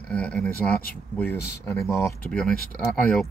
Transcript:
And his heart's with us anymore, to be honest. I hope.